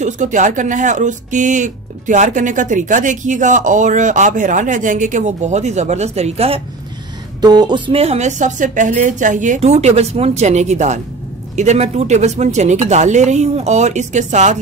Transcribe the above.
उसको तैयार करना है और उसकी तैयार करने का तरीका देखिएगा और आप हैरान रह जाएंगे कि वो बहुत ही ज़बरदस्त तरीका है। तो उसमें हमें सबसे पहले चाहिए 2 टेबलस्पून चने की दाल। इधर मैं 2 टेबलस्पून चने की दाल ले रही हूँ और इसके साथ।